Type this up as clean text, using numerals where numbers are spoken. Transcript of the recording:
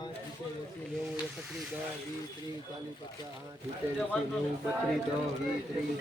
70, 80, 90, 31, 10, 20, 30, 40, 50, 60, 70, 80, 90, 32, 10, 20, 30.